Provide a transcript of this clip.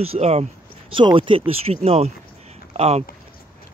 So I will take the street now.